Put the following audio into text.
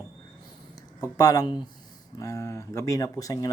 Pagpalang gabi na po sa inyo.